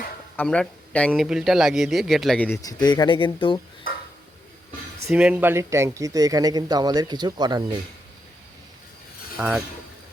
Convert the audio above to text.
আমরা ট্যাঙ্ক নিপিলটা লাগিয়ে দিয়ে গেট লাগিয়ে দিচ্ছি। তো এখানে কিন্তু সিমেন্ট বালির ট্যাঙ্কি, তো এখানে কিন্তু আমাদের কিছু করার নেই। আর